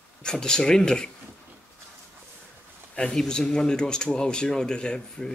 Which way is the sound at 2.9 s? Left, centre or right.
Centre.